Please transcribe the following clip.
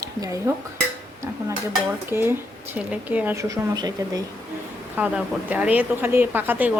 যাই হোক, এখন আগে বরকে, ছেলেকে আর শ্বশুরমশাইকে দেই খাওয়া দাওয়া করতে। আর এ তো খালি পাকাতে।